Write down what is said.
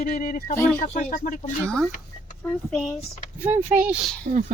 Stop ಮಾಡಿ, stop ಮಾಡಿ, stop ಮಾಡಿ, ಕಂಬಿ. Firm fish. Firm fish.